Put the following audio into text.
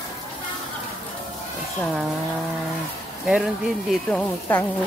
Meron din dito.